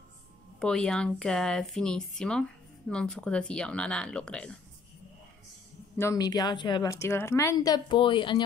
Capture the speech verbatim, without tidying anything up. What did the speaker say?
Poi anche finissimo, non so cosa sia, un anello credo. Non mi piace particolarmente. Poi andiamo.